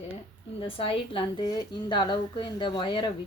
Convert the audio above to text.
இந்த சைட்லேருந்து இந்த அளவுக்கு இந்த ஒயரை.